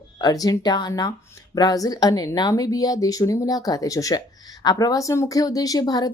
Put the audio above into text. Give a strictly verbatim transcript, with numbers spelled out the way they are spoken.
Argentina, Brazil અને નામીબિયા દેશોની મુલાકાતે જશે. આ પ્રવાસનો મુખ્ય ઉદ્દેશ્ય ભારત.